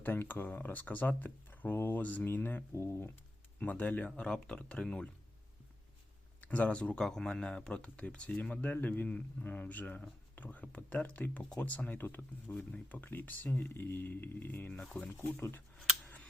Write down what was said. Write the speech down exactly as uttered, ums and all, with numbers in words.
Коротенько розказати про зміни у моделі Raptor три нуль. Зараз в руках у мене прототип цієї моделі, він вже трохи потертий, покоцаний, тут видно і по кліпсі, і на клинку тут.